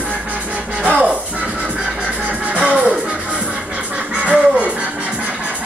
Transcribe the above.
Oh! Oh! Oh!